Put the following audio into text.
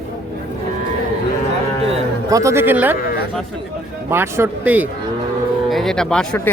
কত দিয়ে কিনলেন? 62। এই যেটা 62।